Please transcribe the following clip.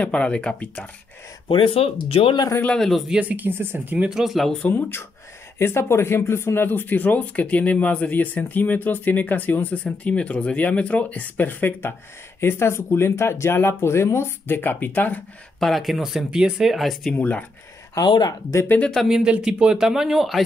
Para decapitar. Por eso yo la regla de los 10 y 15 centímetros la uso mucho. Esta, por ejemplo, es una Dusty Rose que tiene más de 10 centímetros, tiene casi 11 centímetros de diámetro, es perfecta. Esta suculenta ya la podemos decapitar para que nos empiece a estimular. Ahora, depende también del tipo de tamaño. Hay